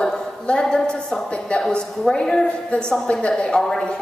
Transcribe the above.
Led them to something that was greater than something that they already